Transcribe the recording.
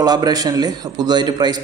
കൊളാബറേഷനിൽ പുതുതായിട്ട് പ്രൈസ്.